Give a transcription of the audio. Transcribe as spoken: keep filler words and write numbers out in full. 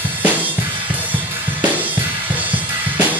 (no speech)